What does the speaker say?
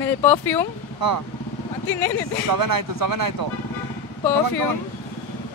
Perfume. ಹಾಂ. ಮತ್ತಿನ್ನೇನಿದೆ? 7 ಆಯಿತು, 7 ಆಯಿತು. ಪರ್ಫ್ಯೂಮ್.